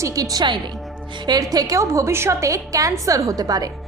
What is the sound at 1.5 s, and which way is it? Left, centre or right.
A woman's voice, right.